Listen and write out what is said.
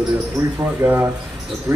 Their three front guys, the three.